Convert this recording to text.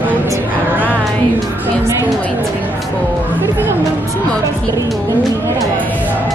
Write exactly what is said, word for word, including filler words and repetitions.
To arrive. We are still waiting for two more people.